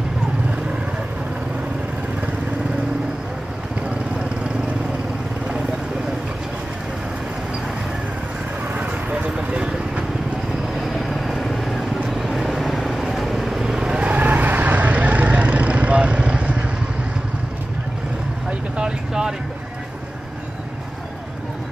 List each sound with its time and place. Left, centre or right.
8.7 s vehicle: right
10.8 s vehicle: centre
14.0 s vehicle: right
18.5 s a sound: centre